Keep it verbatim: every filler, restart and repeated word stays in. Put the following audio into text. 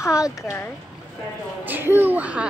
Hugger. Two huggers.